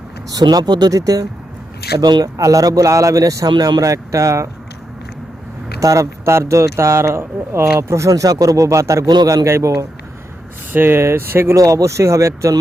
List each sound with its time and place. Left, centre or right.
0.3 s speech: right
5.8 s speech: right
10.7 s speech: right
11.5 s speech: right